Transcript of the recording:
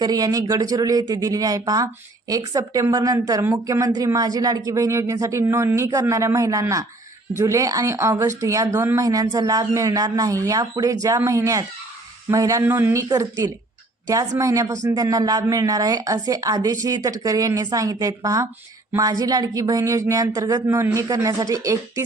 यांनी गडचिरोली येथे दिलेली आहे. पहा, 1 सप्टेंबर नंतर मुख्यमंत्री माझी लाडकी बहीण योजनेसाठी नोंदणी करणाऱ्या महिलांना जुलै आणि ऑगस्ट या 2 महिन्यांचा लाभ मिळणार नाही. यापुढे ज्या महिन्यात महिला नोंदणी करतील त्याच महिन्यापासून त्यांना लाभ मिळणार आहे, असे आदेशही तटकरे यांनी सांगितले आहेत. पहा, माझी लाडकी बहीण योजनेअंतर्गत नोंदणी करण्यासाठी 31